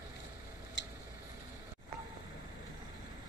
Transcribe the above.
(no speech)